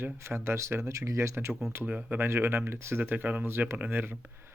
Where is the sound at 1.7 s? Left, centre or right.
Right.